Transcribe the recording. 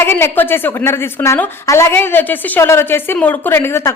అలాగే నెక్ వచ్చేసి 1.5 తీసుకున్నాను. అలాగే ఇది వచ్చేసి షోల్డర్ వచ్చేసి 3కు 2.